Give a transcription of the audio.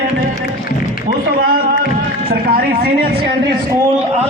اس توں بعد سرکاری senior secondary school.